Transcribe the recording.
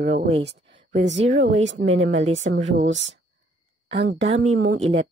Waste. With zero waste minimalism rules, ang dami mong i-let.